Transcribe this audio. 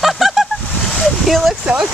You look so